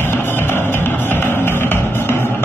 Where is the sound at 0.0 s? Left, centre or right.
Left.